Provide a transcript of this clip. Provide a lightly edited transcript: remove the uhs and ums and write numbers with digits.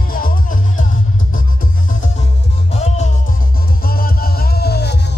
Una fila. ¡Oh! El toro anda bravo.